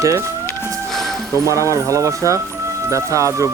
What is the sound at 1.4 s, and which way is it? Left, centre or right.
Speech, right.